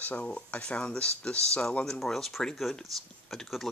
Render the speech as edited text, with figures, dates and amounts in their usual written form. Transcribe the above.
So I found this London Broil's pretty good. It's a good